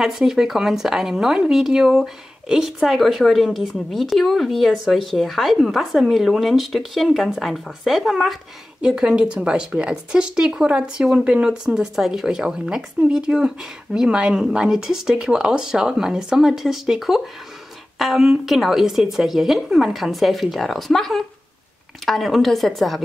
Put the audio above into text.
Herzlich willkommen zu einem neuen Video. Ich zeige euch heute in diesem Video, wie ihr solche halben Wassermelonenstückchen ganz einfach selber macht. Ihr könnt die zum Beispiel als Tischdekoration benutzen. Das zeige ich euch auch im nächsten Video, wie meine Tischdeko ausschaut, meine Sommertischdeko. Genau, ihr seht es ja hier hinten, man kann sehr viel daraus machen. Einen Untersetzer habe